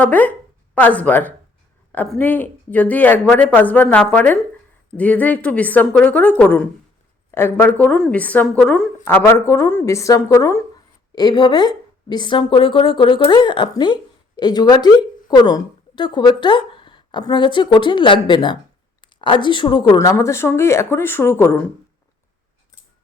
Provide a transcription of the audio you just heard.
হবে পাঁচবার। আপনি যদি একবারে পাঁচবার না পারেন, ধীরে ধীরে একটু বিশ্রাম করে করে করুন। একবার করুন, বিশ্রাম করুন, আবার করুন, বিশ্রাম করুন। এইভাবে বিশ্রাম করে করে করে করে আপনি এই যোগাটি করুন। এটা খুব একটা আপনার কাছে কঠিন লাগবে না। আজই শুরু করুন, আমাদের সঙ্গেই এখনই শুরু করুন।